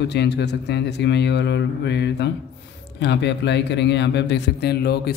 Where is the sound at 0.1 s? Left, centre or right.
Left.